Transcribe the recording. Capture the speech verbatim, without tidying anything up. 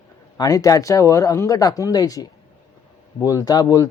आणि त्याच्यावर अंग टाकून द्यायची. बोलता बोलता.